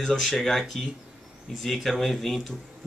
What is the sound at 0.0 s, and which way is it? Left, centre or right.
Speech, centre.